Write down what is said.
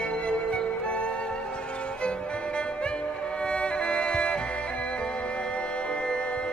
(no speech)